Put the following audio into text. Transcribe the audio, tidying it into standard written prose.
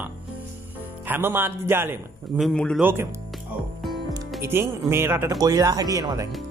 හැම මාධ්‍ය ජාලෙම මේ මුළු ලෝකෙම. ඔව්. ඉතින් මේ රටට කොයිලා හරි එනවා දැන්.